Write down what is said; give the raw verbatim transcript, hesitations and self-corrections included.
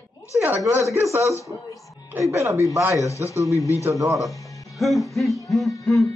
She got a grudge against us. They better be biased just because we beat your daughter.